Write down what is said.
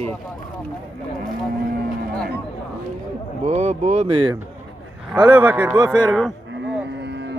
Boa, boa mesmo. Valeu, vaqueiro. Boa feira, viu?